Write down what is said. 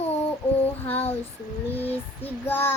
Nauuhaw, sumisigaw.